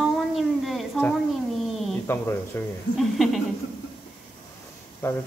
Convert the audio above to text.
성우님이 입 다물어요. 조용히 해. 그다음에.